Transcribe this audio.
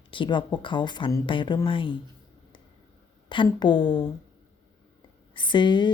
คิดว่าพวกเขาฝันไปหรือไม่ ท่านปู่ ซื้อ